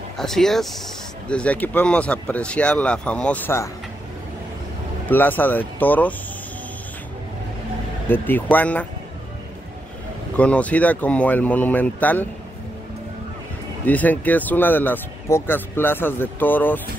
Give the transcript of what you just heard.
Así es, desde aquí podemos apreciar la famosa Plaza de Toros de Tijuana, conocida como el Monumental. Dicen que es una de las pocas plazas de toros.